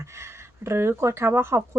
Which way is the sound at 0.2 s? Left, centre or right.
Right.